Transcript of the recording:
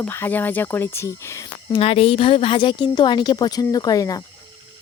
ভাজা ভাজা করেছি। আর এইভাবে ভাজা কিন্তু অনেকে পছন্দ করে না।